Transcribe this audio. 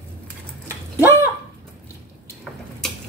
Ah!